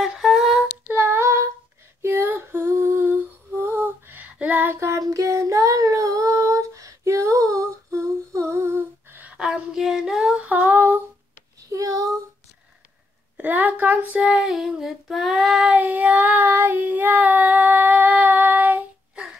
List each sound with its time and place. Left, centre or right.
0.0 s humming: centre
0.9 s female singing: right
2.8 s humming: right
4.2 s female singing: right
4.7 s child singing: right
5.0 s female singing: right
9.8 s humming: centre
10.4 s female singing: right
11.7 s a sound: right
13.4 s a sound: right
14.1 s child singing: centre
14.5 s female singing: centre
15.7 s child singing: right